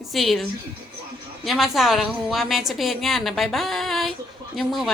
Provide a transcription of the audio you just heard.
สี่ ยามมาเช้าแล้วก็ฮู้ว่าแม่จะไปเฮ็ดงานนะ บายบาย ยกมือไหว้